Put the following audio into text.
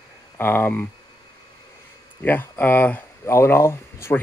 Yeah, all in all, it's working.